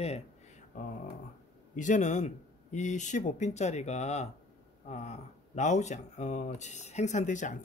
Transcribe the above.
이제는 이 15핀짜리가 생산되지 않기.